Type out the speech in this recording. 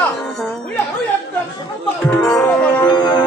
মুই আরো একটা।